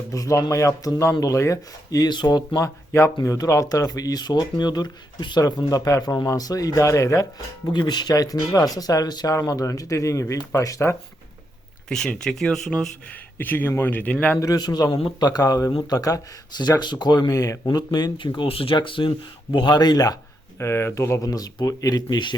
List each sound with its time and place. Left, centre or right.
0.1 s speech: left
2.0 s speech: left
2.6 s speech: left
5.6 s speech: left
7.7 s speech: left
11.9 s speech: centre
13.4 s speech: left
14.3 s speech: left
19.5 s speech: left
20.6 s speech: left